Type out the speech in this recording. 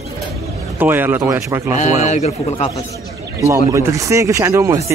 طوير لا طوير تبارك الله طوير. عاقل فوق القفص. اللهم بارك. 3 سنين كلشي عندهم محسن.